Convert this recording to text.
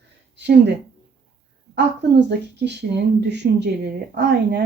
Şimdi aklınızdaki kişinin düşünceleri aynen.